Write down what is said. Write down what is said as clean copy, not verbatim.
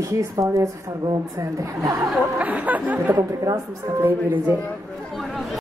Стихи исполняются в торговом центре, да. При таком прекрасном скоплении людей.